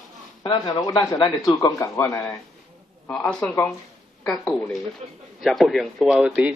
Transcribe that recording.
咱像咱的主讲仝款的呢，吼啊，算讲佮旧年诚不幸，拄好伫。